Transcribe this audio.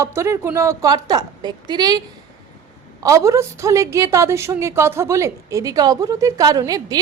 দপ্তরের কোনো কর্তা ব্যক্তিরই অবরোধস্থলে গিয়ে তাদের সঙ্গে কথা বলেন। এদিকে অবরোধের কারণে।